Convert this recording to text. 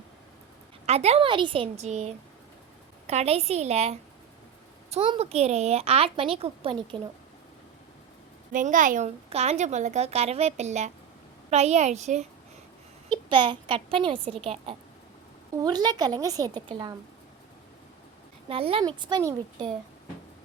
அதே மாதிரி செஞ்சு கடைசியில் சோம்பு கீரையை ஆட் பண்ணி குக் பண்ணிக்கணும். வெங்காயம், காஞ்ச மிளகா, கருவேப்பில்லை ஃப்ரை ஆயிடுச்சு. இப்போ கட் பண்ணி வச்சுருக்கேன் உருளைக்கிழங்கு சேர்த்துக்கலாம். நல்லா மிக்ஸ் பண்ணி விட்டு.